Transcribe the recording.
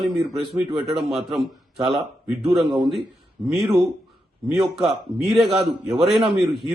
మీరు press meet పెట్టడం మాత్రం చాలా విడ్డూరంగా ఉంది. మీరు మీ యొక్క మీరే కాదు, ఎవరైనా మీరు.